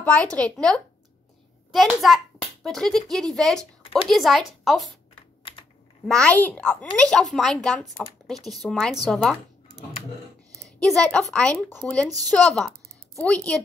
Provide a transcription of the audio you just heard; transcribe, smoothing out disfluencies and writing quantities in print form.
Beitreten, ne? Denn betretet ihr die Welt und ihr seid auf mein, nicht auf mein ganz, auf richtig so mein Server. Ihr seid auf einen coolen Server, wo ihr